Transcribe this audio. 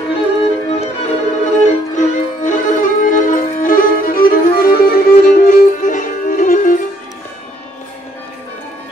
(no speech)